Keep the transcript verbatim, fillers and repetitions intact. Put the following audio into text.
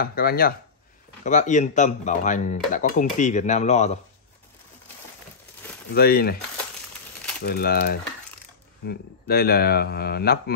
Các bác nhá. Các bác yên tâm, bảo hành đã có công ty Việt Nam lo rồi. Dây này, rồi là đây là nắp.